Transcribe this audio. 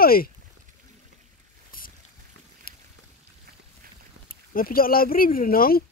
Oi. Me phi jok library bi nong.